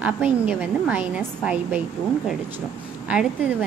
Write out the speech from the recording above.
அப்போ இங்கே வந்து -5/2ன்னு கிடச்சிரும். அடுத்தது.